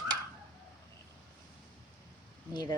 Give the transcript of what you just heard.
นี่เล